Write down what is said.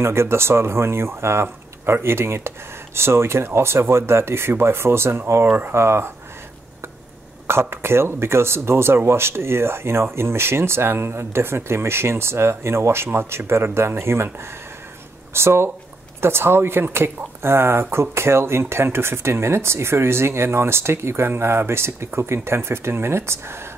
Get the soil when you are eating it. So you can also avoid that if you buy frozen or cut kale, because those are washed in machines, and definitely machines wash much better than a human. So that's how you can cook kale in 10 to 15 minutes. If you're using a non-stick, you can basically cook in 10-15 minutes.